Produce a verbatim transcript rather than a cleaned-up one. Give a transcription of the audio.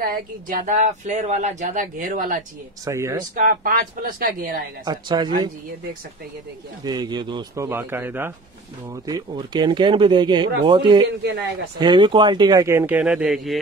है कि ज्यादा फ्लेयर वाला, ज्यादा घेर वाला चाहिए। सही है। तो इसका पांच प्लस का घेर आएगा। अच्छा जी। हाँ जी, ये देख सकते हैं, ये देखिए देखिए दोस्तों बाकायदा बहुत ही, और can can भी देखिए, बहुत ही can can आएगा, हेवी क्वालिटी का can can है देखिए।